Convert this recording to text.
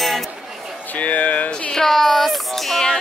Cheers. Prost. Cheers.